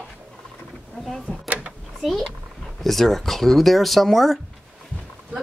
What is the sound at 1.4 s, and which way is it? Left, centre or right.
Drawer open or close, right.